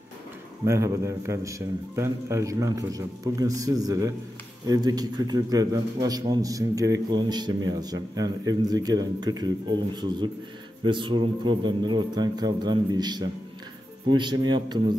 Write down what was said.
Merhaba değerli kardeşlerim, ben Ercüment Hoca. Bugün sizlere evdeki kötülüklerden ulaşmanız için gerekli olan işlemi yazacağım. Yani evinize gelen kötülük, olumsuzluk ve sorun problemleri ortadan kaldıran bir işlem. Bu işlemi yaptığımızda